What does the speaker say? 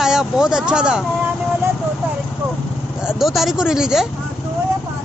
आया, बहुत अच्छा था। आने वाला 2 तारीख को। 2 तारीख को रिलीज है। हाँ, 2 या 5।